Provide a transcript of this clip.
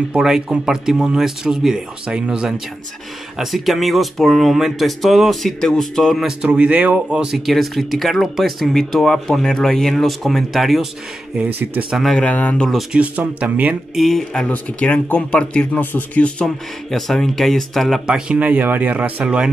Por ahí compartimos nuestros videos, ahí nos dan chance. Así que, amigos, por el momento es todo. Si te gustó nuestro video o si quieres criticarlo, pues te invito a ponerlo ahí en los comentarios. Si te están agradando los custom también, y a los que quieran compartirnos sus custom, ya saben que ahí está la página, ya varias razas lo han.